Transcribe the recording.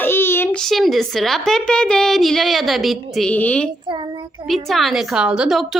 İyiyim. Şimdi sıra Pepe'de. Niloya da bitti. Bir tane kaldı. Bir tane kaldı. Doktor.